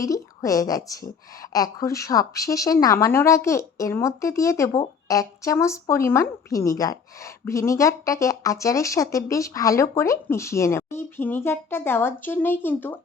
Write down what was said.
তৈরি হয়ে গেছে। এখন সবশেষে নামানোর আগে এর মধ্যে দিয়ে দেব 1 চামচ পরিমাণ ভিনিগার। ভিনিগারটাকে আচারের সাথে বেশ ভালো করে মিশিয়ে নেব। এই ভিনিগারটা দেওয়ার জন্যই কিন্তু